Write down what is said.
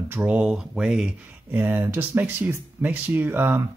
droll way, and just makes you